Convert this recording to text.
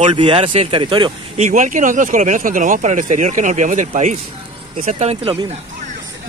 Olvidarse del territorio. Igual que nosotros colombianos cuando nos vamos para el exterior, que nos olvidamos del país. Exactamente lo mismo.